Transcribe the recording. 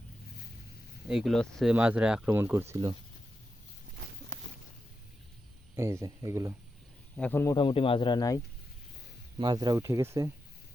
এগুলো হচ্ছে মাজরায় আক্রমণ করছিল। এই যে এগুলো এখন মোটামুটি মাজরা নাই, মাজরা উঠে গেছে।